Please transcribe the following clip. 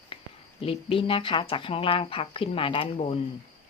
ริบบิ้นนะคะจากข้างล่างพับขึ้นมาด้านบน